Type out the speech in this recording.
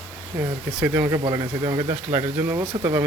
আর কি সৌদি আমাকে বলে না, সৌদি আমাকে জাস্ট লাইটের জন্য বলছে। তবে আমি।